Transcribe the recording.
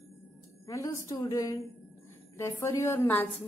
Hello student, refer your maths.